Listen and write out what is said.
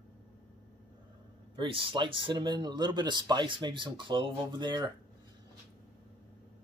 Very slight cinnamon, a little bit of spice, maybe some clove over there.